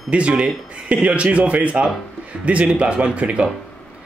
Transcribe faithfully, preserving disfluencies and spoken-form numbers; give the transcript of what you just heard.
This unit, your Jizo face up, this unit plus one critical.